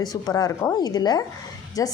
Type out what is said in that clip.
சூப்பராக இருக்கும். இதில் ஜஸ்ட்.